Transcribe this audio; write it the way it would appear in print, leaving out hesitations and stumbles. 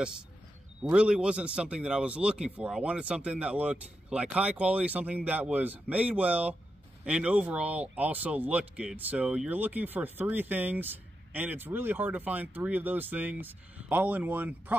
Really wasn't something that I was looking for. I wanted something that looked like high quality, something that was made well, and overall also looked good. So you're looking for three things, and it's really hard to find three of those things all in one product.